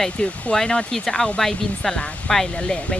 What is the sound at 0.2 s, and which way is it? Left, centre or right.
Speech, left.